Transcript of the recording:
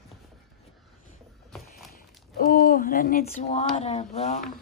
Oh, that needs water, bro.